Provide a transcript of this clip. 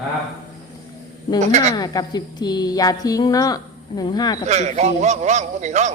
15 กับ 14อย่าทิ้งเนาะ15 กับ เออ 14 ร่องร่องร่องมันนี่ร่อง